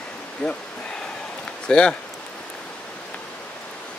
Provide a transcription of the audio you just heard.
Yep. So yeah.